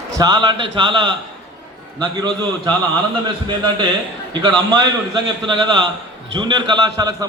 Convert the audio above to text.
చాలా అంటే చాలా నాకు ఈరోజు చాలా ఆనందం వేస్తుంది. ఏంటంటే ఇక్కడ అమ్మాయిలు నిజంగా చెప్తున్నా కదా, జూనియర్ కళాశాలకు.